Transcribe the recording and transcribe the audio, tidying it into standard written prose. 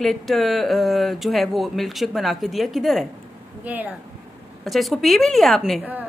जो है वो मिल्क शेक बना के दिया, किधर है? ये रहा। अच्छा, इसको पी भी लिया आपने?